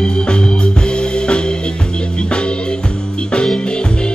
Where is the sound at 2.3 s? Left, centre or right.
Left.